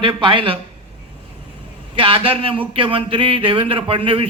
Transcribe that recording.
पाहिलं की आदरणीय मुख्यमंत्री देवेंद्र फडणवीस.